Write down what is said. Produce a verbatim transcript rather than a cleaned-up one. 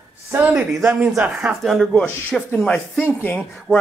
Sanity, that means I have to undergo a shift in my thinking where